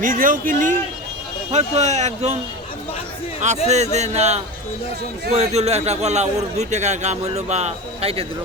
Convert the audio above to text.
নিজেও কিনি, হয়তো একজন আছে যে না করে দিল একটা কলা, ওর 2 টাকা কাম হইলো বা কাইটে দিল।